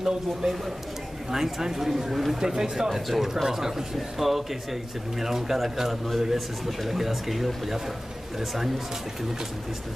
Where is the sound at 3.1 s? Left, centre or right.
Centre.